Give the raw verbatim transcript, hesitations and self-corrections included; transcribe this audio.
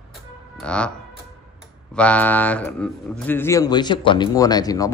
Đó. Và riêng với chiếc quản lý nguồn này thì nó.